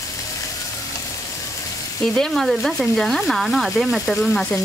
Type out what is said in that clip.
இதே மாதிரி தான் செஞ்சாங்க. நானும் அதே மெத்தடில் நான் செஞ்சேன்.